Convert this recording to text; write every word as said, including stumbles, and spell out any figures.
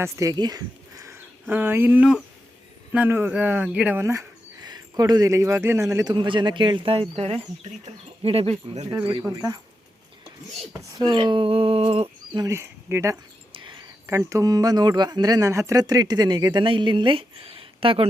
ಜಾಸ್ತಿಯಾಗಿ. ಆ, ಇನ್ನು ನಾನು ಗಿಡವನ್ನು ಕೊಡುವುದಿಲ್ಲ. ಇವಾಗಲೇ ನನ್ನಲ್ಲಿ ತುಂಬ ಜನ ಕೇಳ್ತಾ ಇದ್ದಾರೆ, ಗಿಡ ಬೇಕು, ಗಿಡ ಬೇಕು ಅಂತ. ಸೊ ನೋಡಿ, ಗಿಡ ಕಣ್ ತುಂಬ ನೋಡುವ. ಅಂದರೆ ನಾನು ಹತ್ರ ಹತ್ರ ಇಟ್ಟಿದ್ದೇನೆ ಈಗ ಇದನ್ನು ಇಲ್ಲಿಂದಲೇ ತಗೊಂಡು.